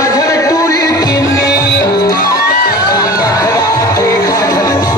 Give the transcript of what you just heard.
टूरी।